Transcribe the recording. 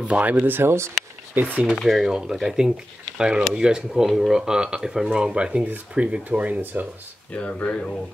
Vibe of this house, it seems very old. Like I think, I don't know, you guys can quote me if I'm wrong, but I think this is pre-Victorian, this house. Yeah, very old.